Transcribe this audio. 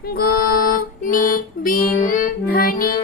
গো নি বিন ধানি।